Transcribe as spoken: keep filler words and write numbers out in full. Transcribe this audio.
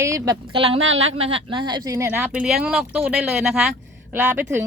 แบบกำลังน่ารักนะคะนะคะ FC เนี่ยนะไปเลี้ยงนอกตู้ได้เลยนะคะเวลาไปถึง